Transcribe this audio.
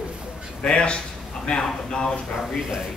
Vast amount of knowledge about relay.